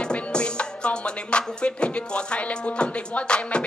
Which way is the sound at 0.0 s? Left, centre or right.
Left.